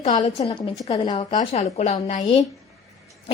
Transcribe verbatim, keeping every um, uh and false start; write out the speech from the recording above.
ఆలోచనలకు మించి కదిలే అవకాశాలు కూడా ఉన్నాయి.